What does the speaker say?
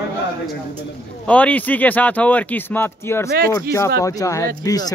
और इसी के साथ ओवर की समाप्ति और स्कोर जा पहुंचा है 20।